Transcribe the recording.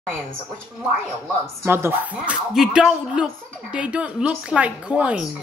Which Mario loves to Mother, you don't look, they don't look like coins.